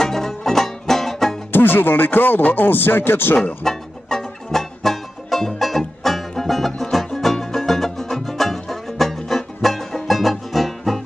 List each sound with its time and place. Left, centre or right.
0.0 s music: centre
1.5 s speech: left
3.6 s music: centre